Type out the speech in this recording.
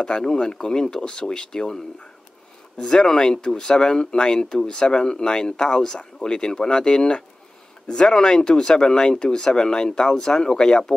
Katanungan, komento o suwestyon. 0927-927-9000. Ulitin po natin, 0927-927-9000 o kaya po.